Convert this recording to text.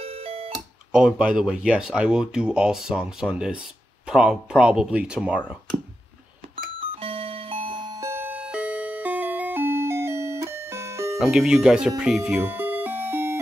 Oh, and by the way, yes, I will do all songs on this probably tomorrow. I'm giving you guys a preview.